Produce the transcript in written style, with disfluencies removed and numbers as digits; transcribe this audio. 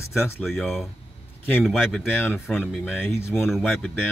Tesla, y'all. He came to wipe it down in front of me, man. He just wanted to wipe it down.